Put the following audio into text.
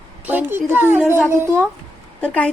पण तिथे two wheeler जात होतो तर काही.